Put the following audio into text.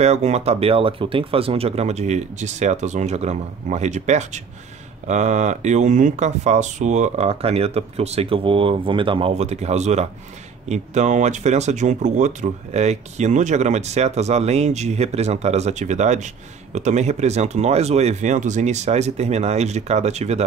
Pego uma tabela que eu tenho que fazer um diagrama de setas ou um diagrama, uma rede PERT, eu nunca faço a caneta porque eu sei que eu vou me dar mal, vou ter que rasurar. Então a diferença de um para o outro é que no diagrama de setas, além de representar as atividades, eu também represento nós ou eventos iniciais e terminais de cada atividade.